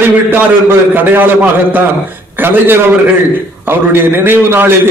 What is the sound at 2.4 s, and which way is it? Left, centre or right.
Speech, right.